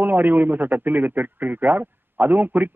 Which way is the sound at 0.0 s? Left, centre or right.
Right.